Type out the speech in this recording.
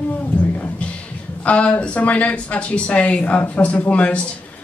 There we go. So my notes actually say, first and foremost,